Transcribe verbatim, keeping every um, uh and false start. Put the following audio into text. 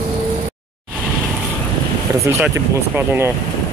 В результаті було складено.